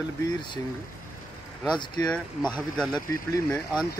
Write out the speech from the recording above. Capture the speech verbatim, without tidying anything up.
दलबीर सिंह राजकीय महाविद्यालय पीपली में।